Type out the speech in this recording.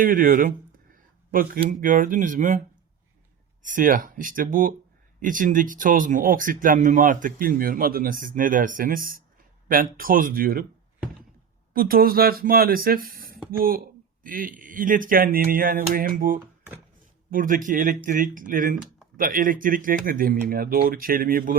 Çeviriyorum. Bakın, gördünüz mü? Siyah. İşte bu içindeki toz mu, oksitlenme mi artık bilmiyorum. Adına siz ne derseniz. Ben toz diyorum. Bu tozlar maalesef bu iletkenliğini, yani bu hem bu buradaki elektriklerin da, elektrikleri de demeyeyim ya, doğru kelimeyi bulamıyorum.